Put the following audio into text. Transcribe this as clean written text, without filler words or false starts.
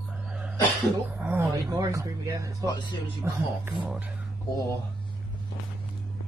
Oh, I need more ice cream again. It's hot as soon as you cough. God. Or.